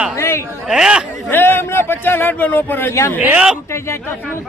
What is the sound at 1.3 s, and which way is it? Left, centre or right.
A man's voice, left.